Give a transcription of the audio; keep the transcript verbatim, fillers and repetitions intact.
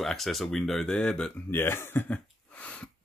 Access a window there, but yeah.